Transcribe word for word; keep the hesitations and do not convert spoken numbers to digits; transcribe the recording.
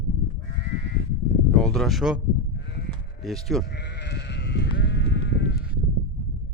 Ne oldu Raşo? Ne istiyorsun?